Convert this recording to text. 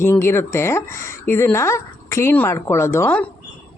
ಹಿಂಗಿರುತ್ತೆ. ಇದನ್ನು ಕ್ಲೀನ್ ಮಾಡ್ಕೊಳ್ಳೋದು.